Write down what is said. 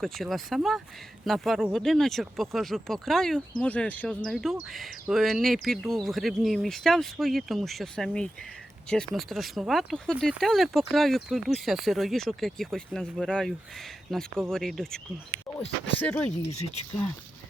Скочила сама на пару годиночок, похожу по краю, може, що знайду. Не піду в грибні місця в свої, тому що самій, чесно, страшнувато ходити, але по краю пройдуся, сироїжок якихось назбираю на сковорідочку. Ось сироїжечка.